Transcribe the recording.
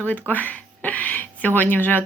Швидко. Сьогодні вже.